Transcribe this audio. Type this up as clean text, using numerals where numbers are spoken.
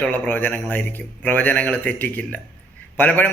പ്രവചനങ്ങളായിരിക്കും. പ്രവചനങ്ങൾ തെറ്റിക്കില്ല. പലപ്പോഴും.